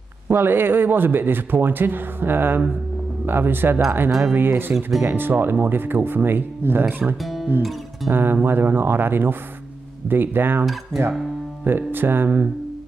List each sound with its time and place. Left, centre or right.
0.3 s speech: right
7.2 s guitar: centre
8.1 s speech: right
10.6 s cutlery: centre
11.6 s speech: right